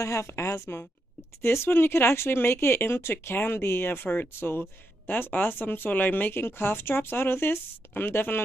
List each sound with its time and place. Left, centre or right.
0.0 s a woman's voice: left